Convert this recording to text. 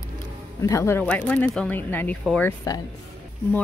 And that little white one is only 94 cents. More